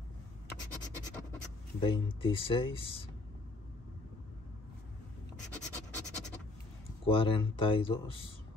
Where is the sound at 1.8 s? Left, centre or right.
Centre.